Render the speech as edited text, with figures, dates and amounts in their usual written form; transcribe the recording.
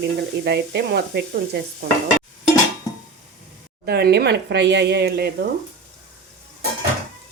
ఇందులో ఇదైతే మూత పెట్టి ఉంచేసుకుందాం. దాన్ని మనకి ఫ్రై అయ్యలేదు.